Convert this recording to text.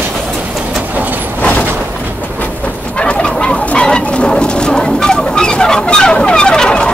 (no speech)